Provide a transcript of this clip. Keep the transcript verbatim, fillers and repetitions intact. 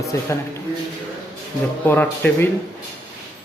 আছে এখানে একটা যে পড়ার টেবিল।